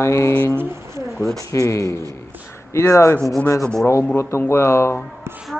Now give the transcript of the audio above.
People. 그렇지. 이 대답이 궁금해서 뭐라고 물었던 거야?